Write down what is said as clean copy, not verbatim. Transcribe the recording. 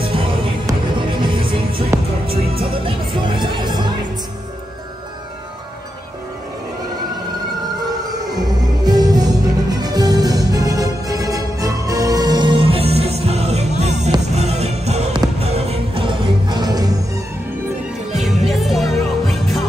Halloween, everybody amazing, trick or treat, till the neighbors gonna die of fright. This is Halloween, this is Halloween, Halloween, Halloween, Halloween, Halloween. In this world we call.